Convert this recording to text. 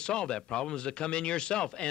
Solve that problem is to come in yourself.